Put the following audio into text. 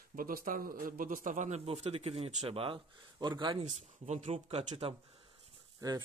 Bo dostawane było wtedy, kiedy nie trzeba. Organizm, wątróbka, czy tam.